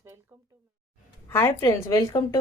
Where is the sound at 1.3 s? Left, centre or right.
Left.